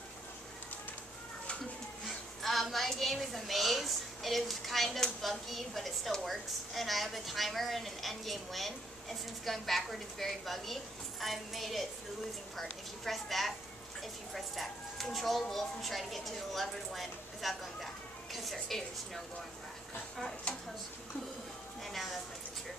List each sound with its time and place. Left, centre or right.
2.0 s a woman's voice: centre
20.5 s speech: left
21.8 s a woman's voice: centre